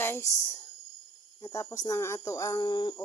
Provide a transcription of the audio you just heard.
Guys, natapos na nga ato ang.